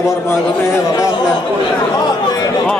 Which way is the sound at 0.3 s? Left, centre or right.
Left.